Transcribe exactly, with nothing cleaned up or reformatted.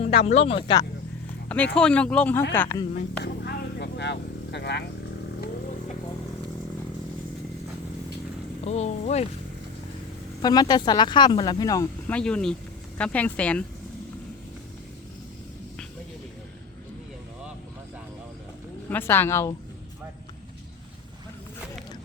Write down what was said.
ดำลงแล้วกะ เอาไม่โค้งยกลงเฮากะอันไหม ข้าวข้างหลัง โอ้ย เพิ่นมาแต่สารคามพุ่นล่ะพี่น้องมาอยู่นี่กำแพงแสน ไม่อยู่นี่ครับผมมีอย่างดอกผมมาสั่งเอาเนอะ มาสร้างเอา มา